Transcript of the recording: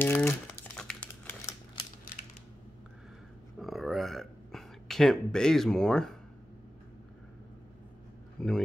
All right. Kent Bazemore. And then we